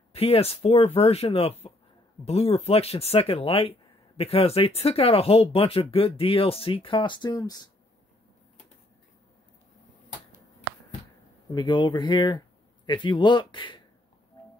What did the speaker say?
PS4 version of Blue Reflection Second Light because they took out a whole bunch of good DLC costumes. Let me go over here. If you look,